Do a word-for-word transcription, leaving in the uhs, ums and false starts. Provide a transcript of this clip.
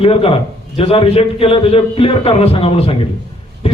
Clear करा, ज्याचा reject केलं त्याच्या क्लिअर कारण सांगा म्हणून सांगितले. ती.